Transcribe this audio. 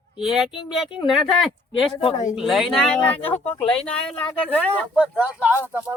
Packing baking ના થાય. બેસ, કોક લઈને આયો લાગે, કોક લઈને આયો લાગે છે. જબરદસ્ત લાવ્યો તમારે.